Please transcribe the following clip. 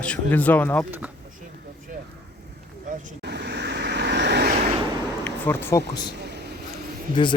Лінзована оптика. Ford Focus. Дизель.